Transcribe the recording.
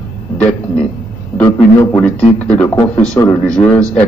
D'ethnie, d'opinion politique et de confession religieuse est.